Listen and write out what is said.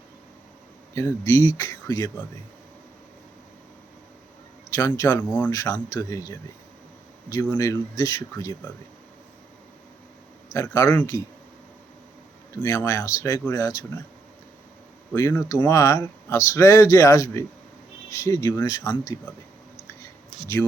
যেন দিক খুঁজে পাবে, চঞ্চল মন শান্ত হয়ে যাবে, জীবনের উদ্দেশ্য খুঁজে পাবে। তার কারণ কি? তুমি আমায় আশ্রয় করে আছো না, ওই জন্য তোমার আশ্রয়ে যে আসবে সে জীবনে শান্তি পাবে। জীবন।